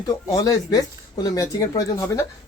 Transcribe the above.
কিন্তু always best, কোনো ম্যাচিংয়ের প্রয়োজন হবে না।